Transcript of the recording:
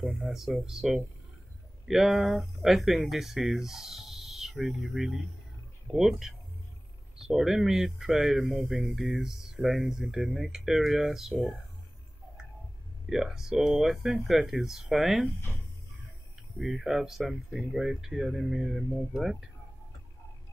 On herself. So yeah, I think this is really, really good. So let me try removing these lines in the neck area. So yeah, so I think that is fine. We have something right here. Let me remove that.